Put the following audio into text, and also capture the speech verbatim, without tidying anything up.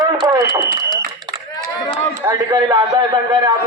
Point या ठिकाणी लांजा संघाने आपला.